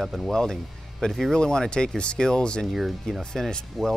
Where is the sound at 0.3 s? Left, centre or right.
Centre.